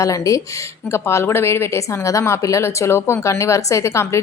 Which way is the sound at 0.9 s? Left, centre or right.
Left.